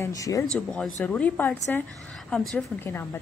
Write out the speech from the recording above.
जो बहुत ज़रूरी पार्ट्स हैं, हम सिर्फ उनके नाम।